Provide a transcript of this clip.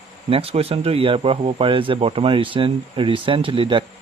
next কুৱেশ্যনটো ইয়াৰ পৰা হ'ব পাৰে যে বৰ্তমান ৰিচেণ্টলি the